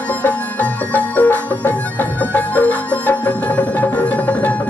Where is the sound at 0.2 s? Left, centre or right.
Left.